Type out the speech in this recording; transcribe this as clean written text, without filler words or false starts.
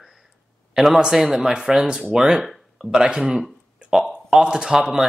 And I'm not saying that my friends weren't, but I can, off the top of my